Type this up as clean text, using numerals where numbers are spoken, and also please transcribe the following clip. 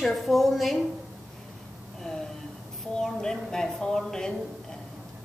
Your full name? Full name, my full name.